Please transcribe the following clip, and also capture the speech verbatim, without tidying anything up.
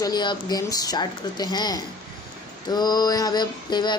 चलिए अब game start करते हैं। तो यहाँ पे प्लेबैक।